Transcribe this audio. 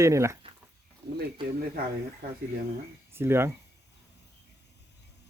นี่ล่ะ มันเลยเกมเลยทาเลยนะทาสีเหลืองนะ สีเหลือง